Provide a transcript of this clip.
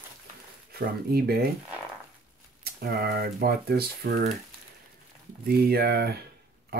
From eBay. I bought this for the